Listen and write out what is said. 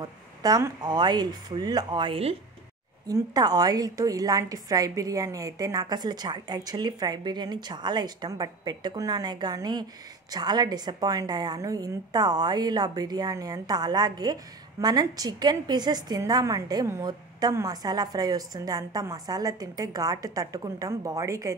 మొత్తం oil, full oil. ఇంత ఆయిల్తో ఇలాంటి ఫ్రై బిర్యానీ అయితే నాకు అసలు యాక్చువల్లీ ఫ్రై బిర్యానీ చాలా ఇష్టం, బట్ పెట్టుకున్నానే కానీ చాలా డిసప్పాయింట్ అయ్యాను. ఇంత ఆయిల్ ఆ బిర్యానీ అంతా. అలాగే మనం చికెన్ పీసెస్ తిందామంటే మొత్తం మసాలా ఫ్రై వస్తుంది. అంత మసాలా తింటే ఘాటు తట్టుకుంటాం, బాడీకి.